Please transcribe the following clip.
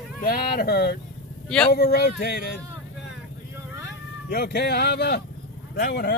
That hurt. Yep. Over rotated. You okay, Ahava? That one hurt.